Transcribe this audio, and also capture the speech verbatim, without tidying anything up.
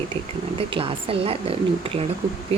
ചെയ്തേക്കുന്നത്. ഗ്ലാസ് അല്ല, ഇത് ന്യൂട്രലയുടെ കുപ്പി.